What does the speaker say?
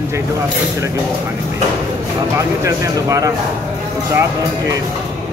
चाहिए, जो आपको अच्छे लगे वो खाने चाहिए। अब आगे चलते हैं दोबारा, तो साथ उनके।